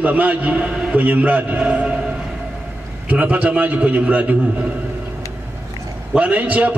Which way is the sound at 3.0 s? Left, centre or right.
Right.